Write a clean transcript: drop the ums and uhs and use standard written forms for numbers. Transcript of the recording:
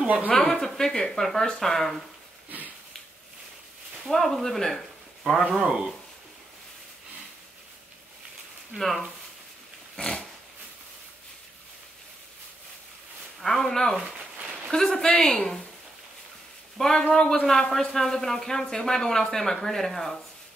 When I went to Fickett for the first time, where I was living at? Barnes Road. No. I don't know. Because it's a thing. Barnes Road wasn't our first time living on campus. It might have been when I was staying at my granddad's house.